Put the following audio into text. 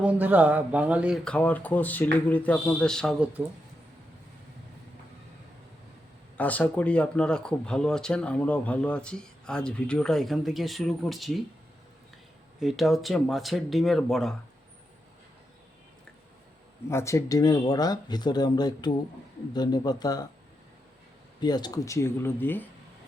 বন্ধুরা, বাঙালির খাওয়ার খোঁজ শিলিগুড়িতে আপনাদের স্বাগত। আশা করি আপনারা খুব ভালো আছেন, আমরাও ভালো আছি। আজ ভিডিওটা এখান থেকে শুরু করছি। এটা হচ্ছে মাছের ডিমের বড়া। মাছের ডিমের বড়া, ভিতরে আমরা একটু ধনেপাতা, পেঁয়াজ কুচি এগুলো দিয়ে।